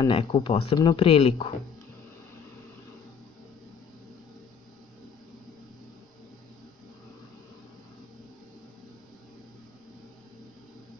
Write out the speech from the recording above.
Neku posebnu priliku.